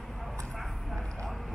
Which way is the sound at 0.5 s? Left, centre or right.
Centre.